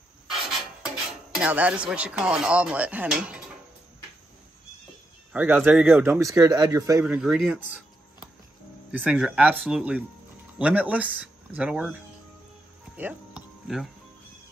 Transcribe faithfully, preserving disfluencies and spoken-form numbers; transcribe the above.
Now that is what you call an omelet, honey. All right, guys, there you go. Don't be scared to add your favorite ingredients. These things are absolutely limitless. Is that a word? Yeah. Yeah.